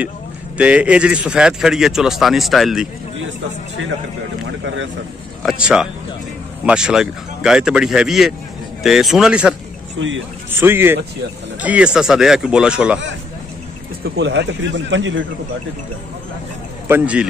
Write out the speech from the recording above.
ते ये जी सफेद खड़ी है चोलस्तानी स्टाइल दी? जी, इसका 6 लाख रुपया डिमांड कर रहे हैं सर। अच्छा, माशाल्लाह, गाय तो बड़ी हैवी है। ते सूण वाली सर? सुई है। सुई है। की इसका सर है कोई बोला शोला? इसके कोल है तकरीबन 5 लीटर तो घाटे दूध है। 5।